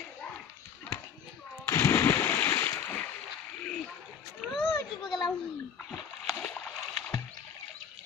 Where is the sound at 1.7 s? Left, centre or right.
Left.